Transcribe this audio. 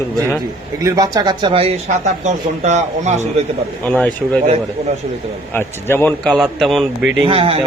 হ্যাঁ। জি, এগুলির বাচ্চা কাচ্চা ভাই 7, 8, 10 ঘন্টা অনায়াসে উড়াইতে পারবে। অনায়াসে উড়াইতে পারে। অনায়াসে উড়াইতে পারবে। আচ্ছা, যেমন কালার তেমন ব্রিডিং। হ্যাঁ।